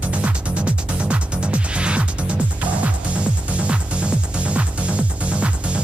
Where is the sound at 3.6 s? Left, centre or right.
Right.